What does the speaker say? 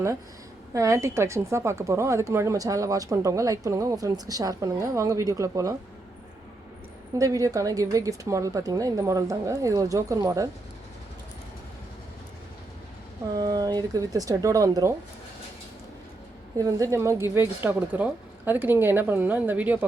Antique collections தான் பார்க்க போகிறோம். அதுக்கு முன்னாடி நம்ம சேனலை வாட்ச் பண்ணுறவங்க லைக் பண்ணுங்கள், உங்கள் ஃப்ரெண்ட்ஸ்க்கு ஷேர் பண்ணுங்கள். வாங்க வீடியோக்குள்ளே போகலாம். இந்த வீடியோக்கான கிவ்வே கிஃப்ட் மாடல் பார்த்தீங்கன்னா இந்த மாடல் தாங்க. இது ஒரு ஜோக்கர் மாடல். இதுக்கு வித் ஸ்டெட்டோட வந்துடும். இது வந்து நம்ம கிவ்வே கிஃப்டாக கொடுக்குறோம். அதுக்கு நீங்கள் என்ன பண்ணணும்னா இந்த வீடியோ.